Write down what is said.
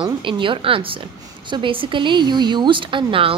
in your answer. So basically you used a noun.